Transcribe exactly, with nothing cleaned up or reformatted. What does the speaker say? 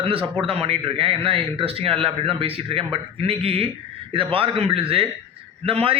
இருந்து சப்போர்ட் தான் பண்ணிகிட்டு இருக்கேன். என்ன இன்ட்ரெஸ்டிங்காக இல்லை அப்படின்னு தான் பேசிகிட்டு இருக்கேன். பட் இன்றைக்கி இதை பார்க்கும் பொழுது இந்த மாதிரி.